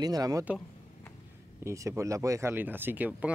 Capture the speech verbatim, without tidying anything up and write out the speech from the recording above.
Linda la moto y se la puede dejar linda, así que pongan.